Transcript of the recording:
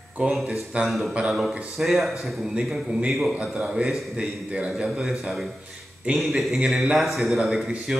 Contestando. Para lo que sea, se comunican conmigo a través de Instagram. Ya ustedes saben. En el enlace de la descripción.